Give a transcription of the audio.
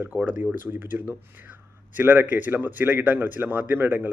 കോടതിയോട് സൂചിപ്പിച്ചിരുന്നു. ചിലരൊക്കെ ചില ഇടങ്ങൾ, ചില മാധ്യമ ഇടങ്ങൾ.